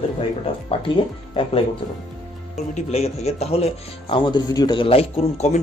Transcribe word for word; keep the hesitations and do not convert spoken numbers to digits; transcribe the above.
Biodata পাঠিয়ে apply করতে পারেন। ইনফরমেটিভ লেগে থাকে, তাহলে আমাদের ভিডিওটাকে লাইক করুন, কমেন্ট।